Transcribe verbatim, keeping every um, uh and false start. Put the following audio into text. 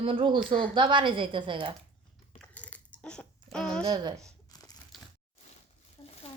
যেমন রুহু চোখ দা বাড়ি যাইতেছে গা, এমন দেখা যায়।